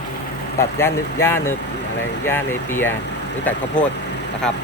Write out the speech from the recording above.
ตัดหญ้าเนอะไรหญ้าเนเปียหรือตัดข้าวโพดนะครับ